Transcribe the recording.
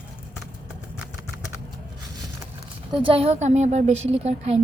তো যাই হোক, আমি আবার বেশি লিকার খাই।